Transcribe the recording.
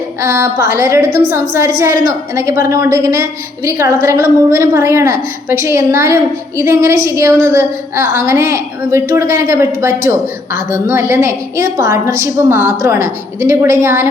പലരിടത്തും സംസാരിച്ചായിരുന്നു എന്നൊക്കെ പറഞ്ഞുകൊണ്ട് ഇങ്ങനെ ഇവർ കള്ളത്തരങ്ങൾ മുഴുവനും പറയാണ്. പക്ഷേ എന്നാലും ഇതെങ്ങനെ ശരിയാവുന്നത്? അങ്ങനെ വിട്ടുകൊടുക്കാനൊക്കെ പറ്റുമോ? അതൊന്നും അല്ലെന്നേ, ഇത് പാർട്ട്ണർഷിപ്പ് മാത്രമാണ്. ഇതിന്റെ കൂടെ ഞാനും.